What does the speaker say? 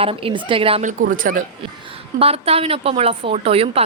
ഇൻസ്റ്റഗ്രാമിൽ കുറിച്ചത്. ഭർത്താവിനൊപ്പമുള്ള ഫോട്ടോയും.